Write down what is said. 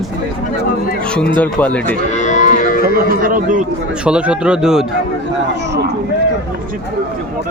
সুন্দর কোয়ালিটির। 16-17 দুধ। 16-17 দুধ।